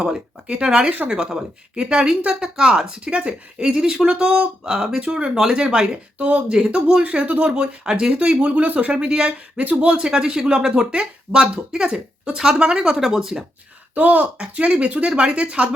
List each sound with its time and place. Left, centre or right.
0.0 s speech: centre
6.1 s speech: right; by 13.4 s centre
13.9 s speech: right